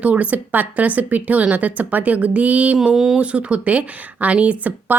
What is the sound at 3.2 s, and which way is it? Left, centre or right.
Speech, right.